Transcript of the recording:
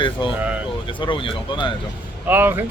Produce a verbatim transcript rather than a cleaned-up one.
네. 또 이제 새로운 여정 떠나야죠. 아.